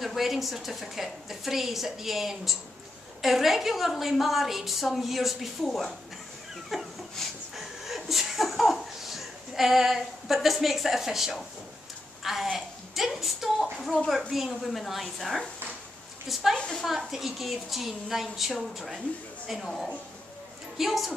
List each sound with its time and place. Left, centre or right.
0.0 s a woman's voice: centre
6.7 s a sound: centre
7.2 s chuckle: centre
12.2 s a woman's voice: centre
16.5 s a woman's voice: centre
16.8 s a woman's voice: centre
20.7 s a woman's voice: centre